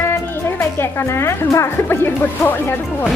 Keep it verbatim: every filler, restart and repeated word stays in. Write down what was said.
นี่ให้พี่ใหม่แกะก่อนนะธันวาขึ้นไปยืนบนโต๊ะแล้วทุกคน